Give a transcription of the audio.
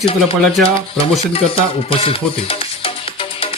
चित्रपटाच्या प्रमोशनकरता उपस्थित होते.